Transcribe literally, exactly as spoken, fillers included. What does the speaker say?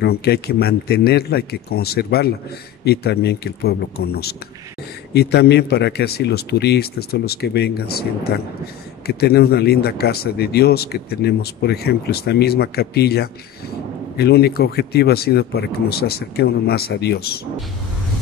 Que hay que mantenerla, hay que conservarla y también que el pueblo conozca. Y también para que así los turistas, todos los que vengan, sientan que tenemos una linda casa de Dios, que tenemos, por ejemplo, esta misma capilla. El único objetivo ha sido para que nos acerquemos más a Dios.